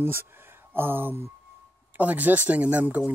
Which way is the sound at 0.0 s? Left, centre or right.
Right.